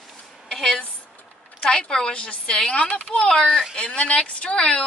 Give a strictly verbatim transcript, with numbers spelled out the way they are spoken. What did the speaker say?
His diaper was just sitting on the floor in the next room.